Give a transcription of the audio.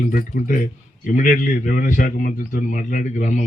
పెట్టుకుంటే immediately revenue శాఖ మంత్రితో మాట్లాడి గ్రామం.